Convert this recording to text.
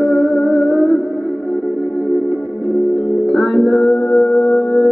Anh ơi.